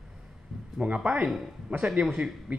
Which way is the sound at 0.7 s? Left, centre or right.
Right.